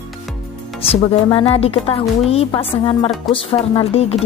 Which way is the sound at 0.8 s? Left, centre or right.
Centre.